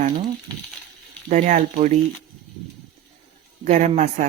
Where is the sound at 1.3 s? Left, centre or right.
Right.